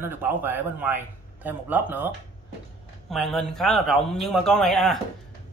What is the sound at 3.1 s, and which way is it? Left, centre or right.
Speech, centre.